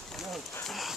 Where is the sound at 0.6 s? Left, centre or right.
Centre.